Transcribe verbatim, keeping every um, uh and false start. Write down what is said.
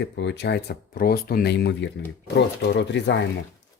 Получається просто неймовірною. Просто розрізаємо.